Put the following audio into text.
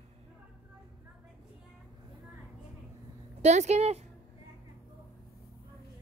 ¿Entonces quién es?